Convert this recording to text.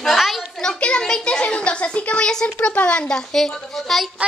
Ay, nos quedan 20 segundos, así que voy a hacer propaganda. Ay, ay.